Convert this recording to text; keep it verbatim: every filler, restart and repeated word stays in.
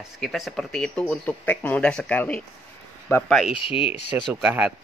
Kita seperti itu untuk tag mudah sekali. Bapak isi sesuka hati.